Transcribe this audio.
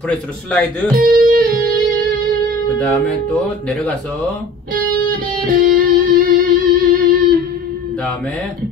Fret으로 슬라이드, 그 다음에 또 내려가서 그 다음에.